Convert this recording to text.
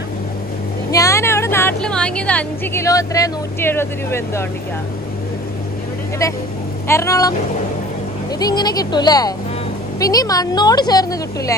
ഞാൻ അവിടെ നാട്ടിൽ വാങ്ങിയത് 5 കിലോ എത്ര 170 രൂപ എന്തോ. എറണാകുളം. ഇതിങ്ങനെ കിട്ടൂലേ? പിന്നെ ഈ മണ്ണോട് ചേർന്ന് കിട്ടൂലേ?